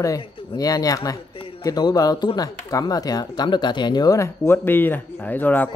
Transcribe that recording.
Đây, nghe nhạc này, kết nối Bluetooth này, cắm vào thẻ, cắm được cả thẻ nhớ này, USB này. Đấy, rồi là.